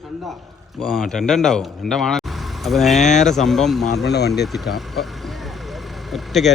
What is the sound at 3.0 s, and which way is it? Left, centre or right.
Speech, left.